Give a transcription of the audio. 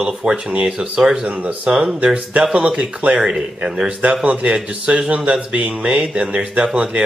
Of Fortune, the Ace of Swords, and the Sun. There's definitely clarity, and there's definitely a decision that's being made, and there's definitely